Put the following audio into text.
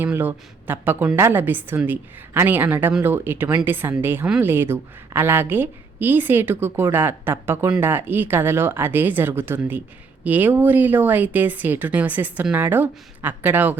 సమయంలో తప్పకుండా లభిస్తుంది అని అనడంలో ఎటువంటి సందేహం లేదు. అలాగే ఈ సేటుకు కూడా తప్పకుండా ఈ కథలో అదే జరుగుతుంది. ఏ ఊరిలో అయితే సేటు నివసిస్తున్నాడో అక్కడ ఒక